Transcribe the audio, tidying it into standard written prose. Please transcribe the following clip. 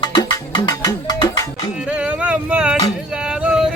அம்மா.